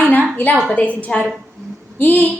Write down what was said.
ఆయన ఇలా ఉపదేశించారు. ఈ